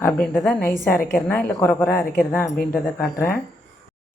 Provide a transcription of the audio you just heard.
அப்படின்றத நைஸாக அரைக்கிறேனா இல்லை குறை குறை அரைக்கிறதா அப்படின்றத காட்டுறேன்.